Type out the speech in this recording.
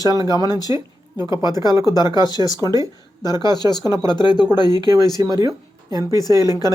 విషయాలను గమనించి ఈ యొక్క పథకాలకు దరఖాస్తు చేసుకోండి. దరఖాస్తు చేసుకున్న ప్రతి రైతు కూడా ఈకేవైసీ మరియు ఎన్పిసిఐ లింక్.